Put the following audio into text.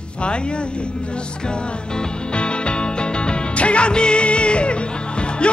Fire in the sky。手紙。